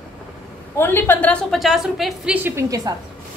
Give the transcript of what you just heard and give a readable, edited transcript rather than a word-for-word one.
Only 1550 रुपये free shipping के साथ।